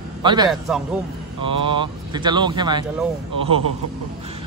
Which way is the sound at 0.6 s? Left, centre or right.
Centre.